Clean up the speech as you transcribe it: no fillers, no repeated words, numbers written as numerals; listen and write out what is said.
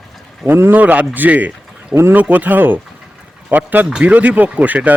অন্য রাজ্যে অন্য কোথাও, অর্থাৎ বিরোধী পক্ষ, সেটা।